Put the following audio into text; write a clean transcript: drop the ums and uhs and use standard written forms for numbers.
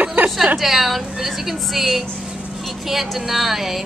A little shut down, but as you can see, he can't deny.